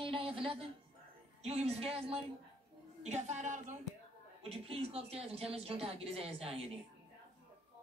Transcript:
Came down here for nothing? You gonna give me some gas money? You got $5 on you? Would you please go upstairs and tell Mr. Juntao to get his ass down here then?